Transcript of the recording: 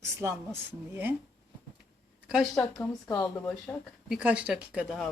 Islanmasın diye. Kaç dakikamız kaldı Başak? Birkaç dakika daha.